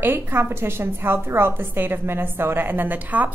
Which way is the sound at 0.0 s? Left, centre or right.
Right.